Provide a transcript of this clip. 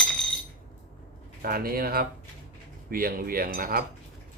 จานนี้นะครับ เวียงเวียงนะครับ